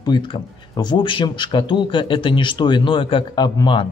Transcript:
Пыткам. В общем, шкатулка – это не что иное, как обман.